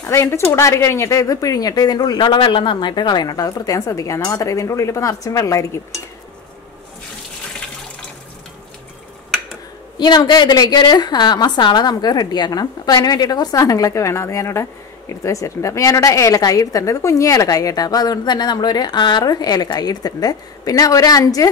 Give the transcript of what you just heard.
അത് കഴിഞ്ഞിട്ട് ചൂടാറി കഴിഞ്ഞിട്ട് ഇത് പിഴിഞ്ഞിട്ട് ഇതിന്റെ ഉള്ളിലുള്ള വെള്ളം നന്നായിട്ട് കളയണം കേട്ടോ. അത് പ്രത്യേകം ശ്രദ്ധിക്കുക, എന്നാൽ മാത്രമേ ഇതിന്റെ ഉള്ളിൽ ഇപ്പോൾ നിറച്ചും വെള്ളമായിരിക്കും. ഇനി നമുക്ക് ഇതിലേക്കൊരു മസാല നമുക്ക് റെഡിയാക്കണം. അപ്പോൾ അതിന് വേണ്ടിയിട്ട് കുറച്ച് സാധനങ്ങളൊക്കെ വേണം. അത് ഞാനിവിടെ എടുത്ത് വെച്ചിട്ടുണ്ട്. അപ്പോൾ ഞാനിവിടെ ഏലക്കായ എടുത്തിട്ടുണ്ട്. ഇത് കുഞ്ഞി ഏലക്കായ കേട്ടോ. അപ്പോൾ അതുകൊണ്ട് തന്നെ നമ്മളൊരു 6 ഏലക്കായ എടുത്തിട്ടുണ്ട്. പിന്നെ ഒരു 5